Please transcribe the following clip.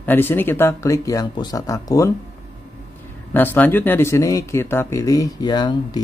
Nah, di sini kita klik yang pusat akun. Nah, selanjutnya di sini kita pilih yang di